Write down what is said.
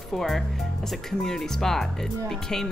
Before as a community spot. It became